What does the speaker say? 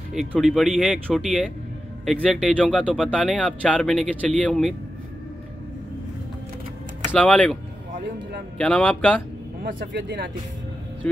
एक थोड़ी बड़ी है, एक छोटी है। एग्जैक्ट एजों का तो पता नहीं, आप 4 महीने के चलिए उम्मीद। अस्सलाम वालेकुम। वालेकुम सलाम। क्या नाम आपका? मोहम्मद सफ़ीउद्दीन आतिफ।